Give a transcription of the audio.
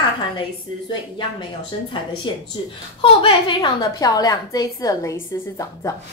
大弹蕾丝，所以一样没有身材的限制。后背非常的漂亮，这一次的蕾丝是长这样。